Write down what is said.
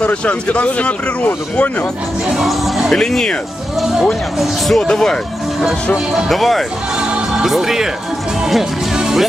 Таращанский, там снимай природу, понял? Или нет? Понял. Все, давай. Хорошо. Давай. Быстрее.